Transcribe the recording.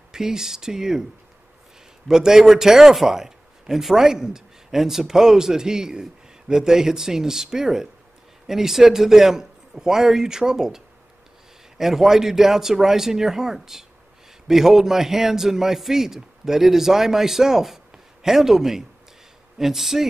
Peace to you." But they were terrified and frightened, and supposed that they had seen a spirit. And he said to them, "Why are you troubled? And why do doubts arise in your hearts? Behold my hands and my feet, that it is I myself. Handle me and see.